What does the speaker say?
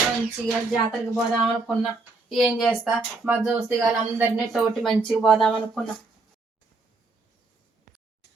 మంచిగా జాతరకి పోదాం అనుకున్నా. ఏం చేస్తా, మా దోస్తుగాళ్ళందరినీ తోటి మంచిగా పోదాం అనుకున్నా.